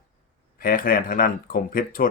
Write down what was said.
แพ้คะแนนทางด้านคมเพชรโช